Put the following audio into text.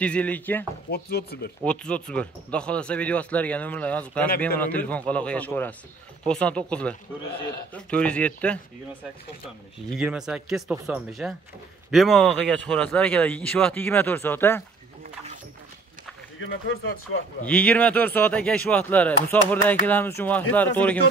252 30 31. 30 31. Xudo xohlasa video ostilariga nomerlar yozib qo'yamiz, bemalol telefon aloqaga chiqaverasiz. 99 407 407 28 95. 28 95 ha. Bemalol aloqaga chiqaverasizlar akalar. Ish vaqti 24 soat ha. 24 soat ish vaqti bor. 24 soat aka ish vaqtlari. Musofirda akalarimiz uchun vaqtlari to'g'ri.